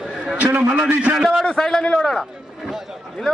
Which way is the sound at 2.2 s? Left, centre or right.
Centre.